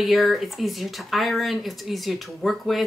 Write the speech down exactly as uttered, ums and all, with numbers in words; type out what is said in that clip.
It's easier to iron, it's easier to work with.